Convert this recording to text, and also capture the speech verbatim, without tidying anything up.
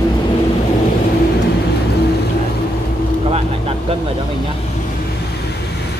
Các bạn lại đặt cân vào cho mình nhá.